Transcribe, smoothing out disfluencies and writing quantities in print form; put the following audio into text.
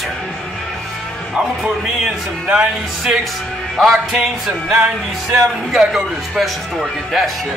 I'm gonna put me in some 96 octane, some 97. You gotta go to the special store and get that shit.